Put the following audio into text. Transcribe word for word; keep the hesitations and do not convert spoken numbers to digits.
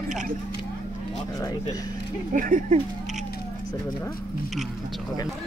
Right, సరిపోతుందా? Okay.